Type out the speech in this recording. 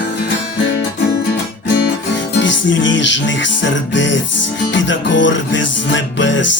Пісню ніжних сердець під акорди з небес.